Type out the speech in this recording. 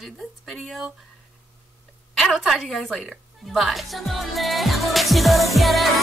This video, and I'll talk to you guys later. Bye.